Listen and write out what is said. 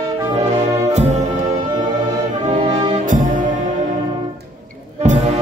(no speech)